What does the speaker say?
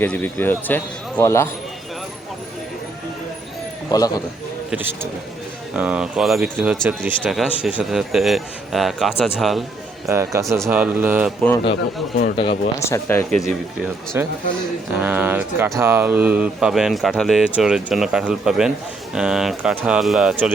KG বিক্রি হচ্ছে। কলা কলা কত? 30 টাকা। কলা বিক্রি হচ্ছে 30 টাকা। সেই সাথে সাথে কাঁচা ঝাল 15 টাকা, 15 টাকা পোয়া, 60 টাকা কেজি বিক্রি হচ্ছে। আর কাঁঠাল পাবেন, কাঁঠালে চোরের জন্য কাঁঠাল পাবেন। কাঁঠাল 40।